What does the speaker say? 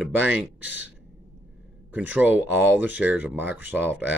The banks control all the shares of Microsoft,